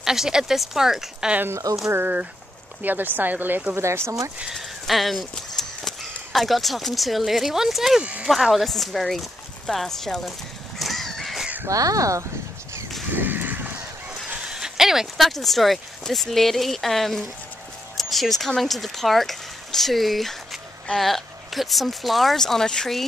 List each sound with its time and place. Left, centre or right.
0.0 s speech: centre
2.8 s speech: right
3.7 s speech: right
4.5 s speech: centre
8.0 s speech: right
8.3 s speech: centre
10.8 s crow: centre
11.6 s speech: right
13.1 s a sound: right
14.5 s speech: centre